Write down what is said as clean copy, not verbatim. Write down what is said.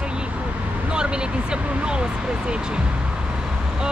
Ei cu normele din secolul XIX.